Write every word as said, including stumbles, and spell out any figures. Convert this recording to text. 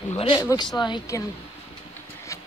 And what it looks like, and.